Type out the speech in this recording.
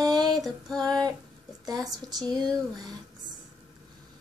Play the part if that's what you ask.